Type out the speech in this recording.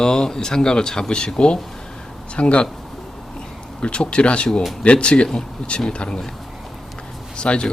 이 삼각을 잡으시고 삼각을 촉지를 하시고 내측에 이 침이 다른 거예요. 사이즈가.